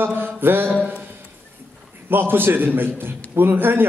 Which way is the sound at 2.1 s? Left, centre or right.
Right.